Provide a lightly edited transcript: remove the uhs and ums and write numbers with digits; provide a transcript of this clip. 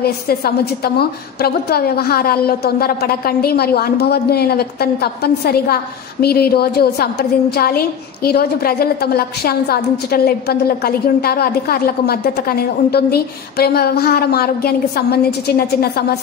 వేస్తే సముచితము. ప్రభుత్వ వ్యవహారాల్లో తొందరపడకండి మరియు అనుభవజ్ఞులైన వ్యక్తులను తప్పనిసరిగా మీరు ఈరోజు సంప్రదించాలి. ఈ రోజు ప్రజలు తమ లక్ష్యాలను సాధించడంలో ఇబ్బందులు కలిగి ఉంటారు. అధికారులకు మద్దతు ఉంటుంది. ప్రేమ వ్యవహారం, ఆరోగ్యానికి సంబంధించి చిన్న చిన్న సమస్యలు.